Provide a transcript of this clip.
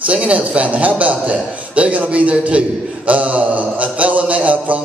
Singing Family, how about that? They're going to be there too. A fella from